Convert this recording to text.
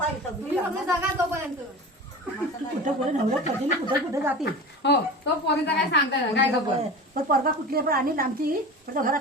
तुम्ही फक्त जगा तोपर्यंत. कुठं कुठं नवरा करते, कुठं कुठं जाते. हो, तो पोरीचा काय सांगताय ना काय खबर. पण पोरगा कुठली पण आणि आमची पण तो घरात.